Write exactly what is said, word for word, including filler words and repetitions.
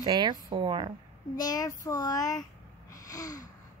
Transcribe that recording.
Therefore. Therefore.